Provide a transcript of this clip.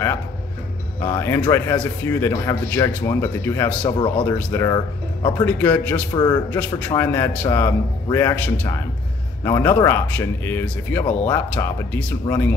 App. Android has a few. They don't have the Jegs one, but they do have several others that are pretty good just for trying that reaction time. Now, another option is if you have a laptop, a decent running